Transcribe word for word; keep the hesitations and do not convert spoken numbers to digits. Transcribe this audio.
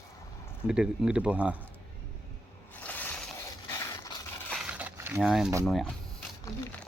இங்கிட்டு இங்கிட்டு போ. ஆ, நியாயம் பண்ணுவேன்.